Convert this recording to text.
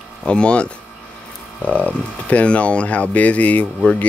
a month, depending on how busy we're